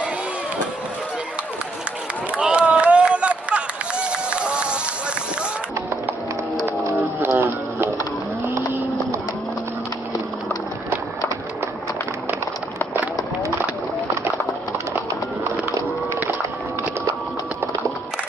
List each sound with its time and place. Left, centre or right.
2.3 s run: right
7.2 s music: right